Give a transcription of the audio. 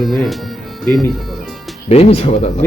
여름에 매미 잡아다가. 매미 잡아다가.